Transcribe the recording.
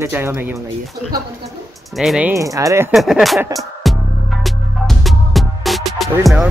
चाय और मैगी मंगाई है। नहीं नहीं, अरे अभी मैं और।